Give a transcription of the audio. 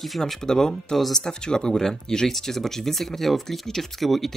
Jeśli film wam się podobał, to zostawcie łapkę w górę. Jeżeli chcecie zobaczyć więcej materiałów, kliknijcie subskrybuj i